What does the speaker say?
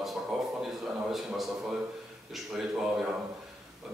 Verkauft worden, dieses eine Häuschen, was da voll gesprayt war. Wir haben